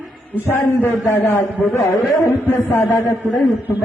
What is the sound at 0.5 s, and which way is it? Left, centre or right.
A man's voice, left.